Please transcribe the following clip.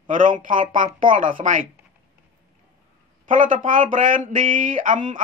រងផលប៉ះពាល់ដល់ស្បែក។ ផលិតផល brand DMN។